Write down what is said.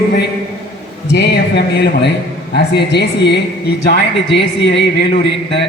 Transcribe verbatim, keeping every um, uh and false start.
J F M Elumalai. As a J C A, he joined J C I Vellore in the